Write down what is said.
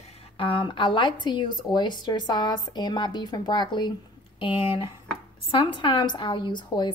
I like to use oyster sauce in my beef and broccoli, and sometimes I'll use hoisin.